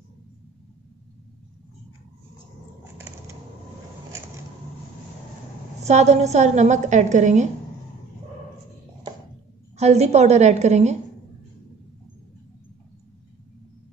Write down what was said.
स्वाद अनुसार नमक ऐड करेंगे। हल्दी पाउडर ऐड करेंगे।